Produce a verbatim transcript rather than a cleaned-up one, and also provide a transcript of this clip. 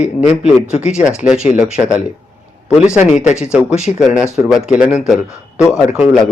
Nameplate चुकीची असल्याचे लक्षात आले. पोलिसांनी त्याची चौकशी करण्यास सुरुवात केल्यानंतर तो अडखळू लागला.